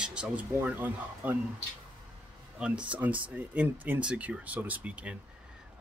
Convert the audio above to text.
I was born insecure, so to speak, and